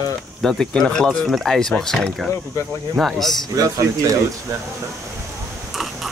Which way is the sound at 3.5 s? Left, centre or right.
Right.